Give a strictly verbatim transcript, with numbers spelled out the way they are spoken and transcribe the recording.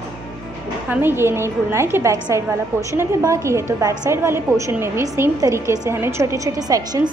हमें ये नहीं भूलना है कि बैक साइड वाला पोर्शन अभी बाकी है, तो बैक साइड वाले पोर्शन में भी सेम तरीके से हमें छोटे छोटे सेक्शंस।